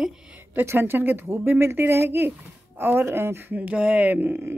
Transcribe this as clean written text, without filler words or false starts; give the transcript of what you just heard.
तो छन छन के धूप भी मिलती रहेगी और जो है।